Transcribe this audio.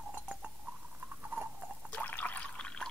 (no speech)